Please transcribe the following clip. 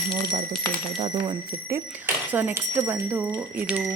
ನೋಡಬಾರ್ದು, ಕೇಳಬಾರ್ದು, ಅದು 150. ಸೊ ನೆಕ್ಸ್ಟ್ ಬಂದು ಇದು.